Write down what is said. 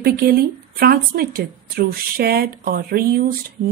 Typically transmitted through shared or reused